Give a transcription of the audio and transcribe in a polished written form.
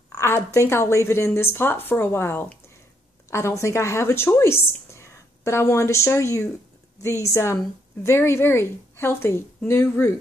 I think I'll leave it in this pot for a while. I don't think I have a choice. But I wanted to show you these very, very healthy new roots.